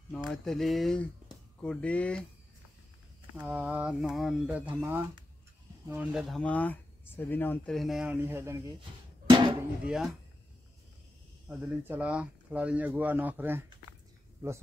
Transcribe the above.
ᱱᱚᱜᱼᱚᱭ ᱛᱟᱹᱞᱤᱧ ᱠᱩᱰᱤ, ᱟᱨ ᱱᱚᱜᱼᱚ ᱱᱚᱰᱮ ᱫᱷᱟᱢᱟ, ᱱᱚᱜᱼᱚ ᱱᱚᱰᱮ ᱫᱷᱟᱢᱟ᱾ ᱥᱟᱵᱤᱱᱟ ᱚᱱᱛᱮ ᱨᱮ ᱦᱮᱱᱟᱭᱟ, ᱩᱱᱤ ᱦᱮᱡ ᱞᱮᱱ ᱜᱮ, ᱟᱫᱚᱧ ᱤᱫᱤᱭᱟ᱾ ᱟᱫᱚᱞᱤᱧ ᱪᱟᱞᱟᱜᱼᱟ, ᱛᱷᱚᱲᱟ ᱞᱤᱧ ᱟᱹᱜᱩᱣᱟ ᱱᱚᱣᱟ ᱠᱚᱨᱮ᱾